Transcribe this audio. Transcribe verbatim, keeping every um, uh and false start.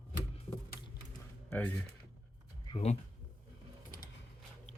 এই যে রুম।